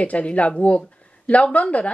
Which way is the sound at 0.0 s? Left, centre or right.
Left.